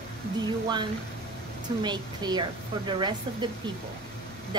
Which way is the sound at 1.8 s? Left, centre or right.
Centre.